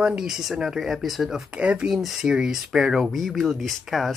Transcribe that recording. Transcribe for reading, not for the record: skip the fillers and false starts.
This is another episode of Kevin series, pero we will discuss